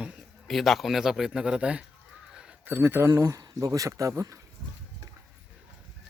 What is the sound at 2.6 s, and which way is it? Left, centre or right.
Speech, right.